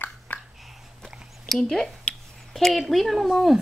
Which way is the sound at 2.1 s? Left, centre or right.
Centre.